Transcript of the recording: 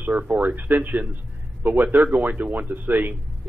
For extensions, but what they're going to want to see